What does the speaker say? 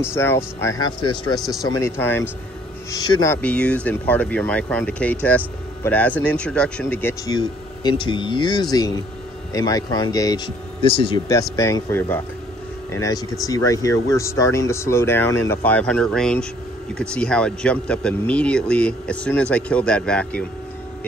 Themselves, I have to stress this so many times, should not be used in part of your micron decay test, but as an introduction to get you into using a micron gauge, this is your best bang for your buck. And as you can see right here, we're starting to slow down in the 500 range. You could see how it jumped up immediately as soon as I killed that vacuum.